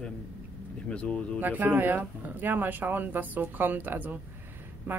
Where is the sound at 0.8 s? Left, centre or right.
Centre.